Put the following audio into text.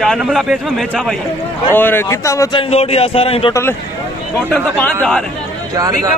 4 number का page में match है भाई। और कितना बच्चा नहीं दौड़ी सारा टोटल? टोटल तो 5000 है।